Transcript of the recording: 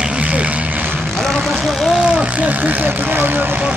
Alors attention, oh, c'était très, on est.